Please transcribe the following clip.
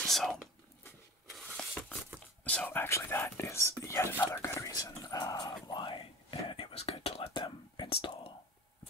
So actually that is yet another good reason why it was good to let them install.